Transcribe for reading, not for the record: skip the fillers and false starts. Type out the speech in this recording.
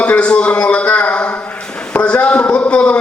ತಿಳಿಸುವುದರ ಮೂಲಕ ಪ್ರಜಾಪ್ರಭುತ್ವದ.